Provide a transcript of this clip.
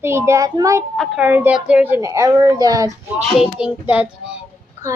That might occur that there's an error that they think that.